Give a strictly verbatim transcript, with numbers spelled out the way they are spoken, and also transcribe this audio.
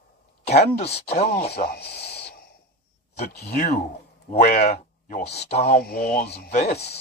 Candace tells us that you wear your Star Wars vest.